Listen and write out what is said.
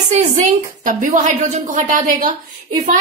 से जिंक, तब भी वो हाइड्रोजन को हटा देगा। इफ